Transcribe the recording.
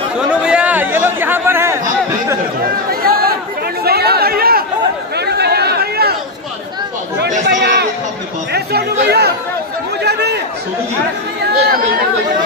सोनू भैया ये लोग यहाँ पर हैं। सोनू भैया, सोनू भैया, मुझे भी। सोनू जी।